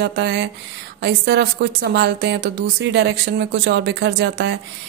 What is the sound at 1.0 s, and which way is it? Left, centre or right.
Speech, right.